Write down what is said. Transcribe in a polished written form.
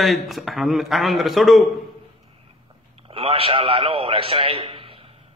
Axmed Mire, soo dhow. Maasha Allah, ana waa wanaagsanahay.